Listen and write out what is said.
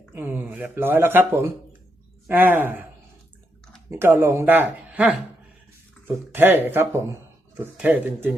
เรียบร้อยแล้วครับผม นี่ก็ลงได้ฮะ สุดเท่ครับผม สุดเท่จริงๆ